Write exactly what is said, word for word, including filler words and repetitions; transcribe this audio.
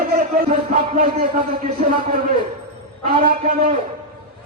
Supply দিয়ে তাদেরকে সেবা করবে, তারা কেন?